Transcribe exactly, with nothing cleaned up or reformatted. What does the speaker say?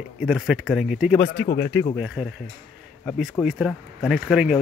इधर फिट करेंगे, ठीक है। बस ठीक हो गया, ठीक हो गया, खैर खैर। अब इसको इस तरह कनेक्ट करेंगे।